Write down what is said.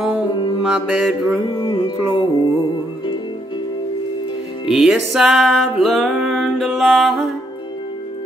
On my bedroom floor. Yes, I've learned a lot.